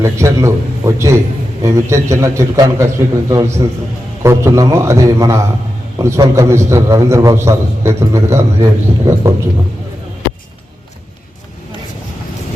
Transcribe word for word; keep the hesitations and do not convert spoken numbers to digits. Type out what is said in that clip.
లెక్చర్లు వచ్చి మేము ఇచ్చే చిన్న చిరుకానుక స్వీకరించవలసి కోరుతున్నాము. అది మన municipal commissioner Ravindra Babu sir చేతుల మీదుగా అందజేయాల్సిందిగా కోరుతున్నాము.